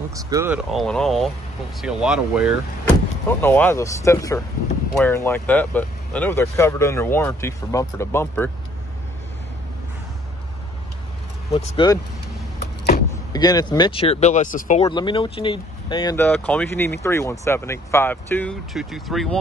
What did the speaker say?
Looks good all in all. Don't see a lot of wear. Don't know why the steps are wearing like that, but I know they're covered under warranty for bumper to bumper. Looks good. Again, it's Mitch here at Bill Estes Ford. Let me know what you need, and call me if you need me, 317-852-2231.